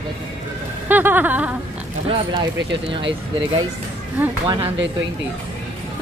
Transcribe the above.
Grabe lang presyo sa inyong ice dire guys. 120.